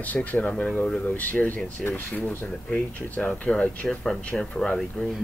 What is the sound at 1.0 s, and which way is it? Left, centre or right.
Speech, left.